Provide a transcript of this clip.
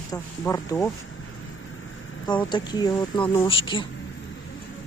Это бордо. А вот такие вот на ножке.